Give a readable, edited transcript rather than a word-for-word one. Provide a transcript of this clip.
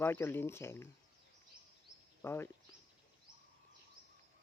ว้าจนลิ้นแข็ง เว้า